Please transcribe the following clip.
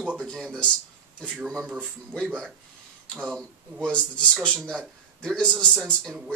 What began this, if you remember from way back, was the discussion that there is a sense in which